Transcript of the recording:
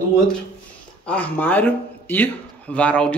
Do outro, armário e varal de